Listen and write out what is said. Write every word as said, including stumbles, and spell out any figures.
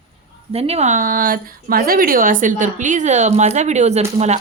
धन्यवाद. माझा व्हिडिओ असेल तर प्लीज माझा व्हिडिओ जर तुम्हाला.